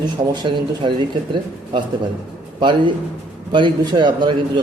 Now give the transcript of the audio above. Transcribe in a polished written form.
সমস্যা কিন্তু শারীরিক ক্ষেত্রে আসতে পারে। পারিবারিক বিষয়ে আপনারা কিন্তু।